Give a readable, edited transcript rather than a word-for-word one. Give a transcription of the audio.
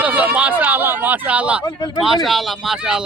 മാഷാ അല്ലാ, മാഷാ അല്ലാ, മാഷാ അല്ലാ, മാഷാ അല്ലാ.